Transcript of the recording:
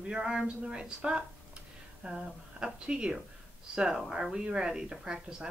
Your arms in the right spot. Up to you. So, are we ready to practice?